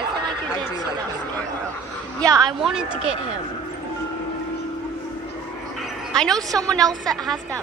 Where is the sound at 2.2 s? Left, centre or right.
Centre.